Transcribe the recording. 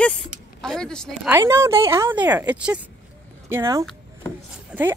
I heard the snake. I know they out there. It's just, you know, they.